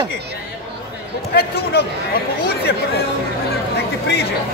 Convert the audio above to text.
E tu nogu, a povuci je prvo. Nek ti priđe.